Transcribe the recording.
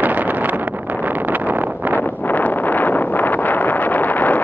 (no speech)